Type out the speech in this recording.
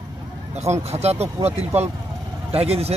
এখন খাঁচা তো পুরো তিরপাল ঢাকিয়ে দিছে।